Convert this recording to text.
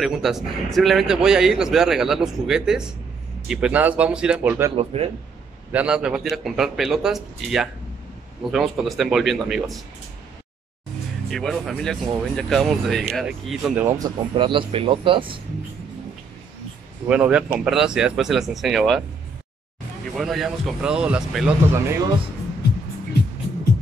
Preguntas. Simplemente voy a ir, les voy a regalar los juguetes y pues nada más vamos a ir a envolverlos, miren. Ya nada más me falta ir a comprar pelotas y ya. Nos vemos cuando estén volviendo, amigos. Y bueno, familia, como ven, ya acabamos de llegar aquí donde vamos a comprar las pelotas. Y bueno, voy a comprarlas y ya después se las enseño, ¿va? Y bueno, ya hemos comprado las pelotas, amigos.